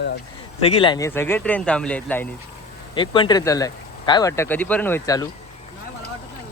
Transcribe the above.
सगळी लाईन आहे, सगळे ट्रेन थांबले आहेत लाईनीत, एक पण ट्रेन चाललाय. काय वाटतं, कधीपर्यंत होईल चालू?